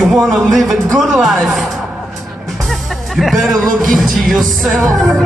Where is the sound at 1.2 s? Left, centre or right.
Centre.